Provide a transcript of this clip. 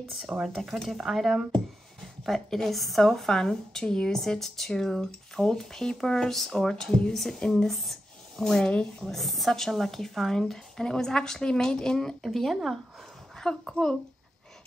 Or a decorative item, but it is so fun to use it to fold papers or to use it in this way. It was such a lucky find, and it was actually made in Vienna. How cool.